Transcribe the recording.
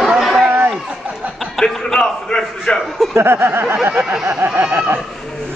This could last for the rest of the show.